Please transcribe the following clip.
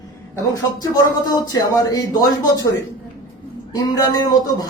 এবং সবচেয়ে বড় কথা হচ্ছে আমার এই 10 বছরে ইমরানের মতো।